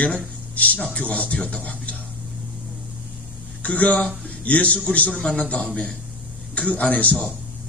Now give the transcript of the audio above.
신학교가 되었다고 합니다. 그가 예수 그리스도를 만난 다음에 그 안에서